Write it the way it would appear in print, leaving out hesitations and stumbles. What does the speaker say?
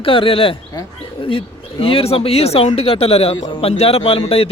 അറിയാലേ ഈ ഒരു സംഭവം, ഈ സൗണ്ട് കേട്ടല്ലേ അറിയാം പഞ്ചാര പാൽമുട്ടായി.